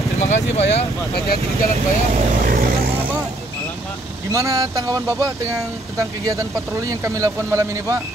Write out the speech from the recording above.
Terima kasih Pak ya. Hati-hati di jalan Pak ya. Malam Pak. Malam Pak. Gimana tanggapan Bapak tentang kegiatan patroli yang kami lakukan malam ini Pak?